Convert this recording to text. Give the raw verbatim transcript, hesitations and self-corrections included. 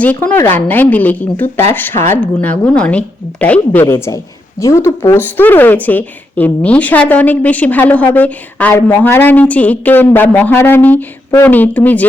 যে কোনো রান্নায় দিলে কিন্তু তার স্বাদ গুণাগুণ অনেকটাই বেড়ে যায়। যেহেতু পোস্ত রয়েছে, এমনিই স্বাদ অনেক বেশি ভালো হবে। আর মহারানি চিকেন বা মহারানি পনির তুমি যে